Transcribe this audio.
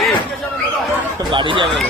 বাড়ি যাবে।